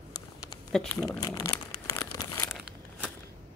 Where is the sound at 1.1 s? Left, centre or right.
Centre.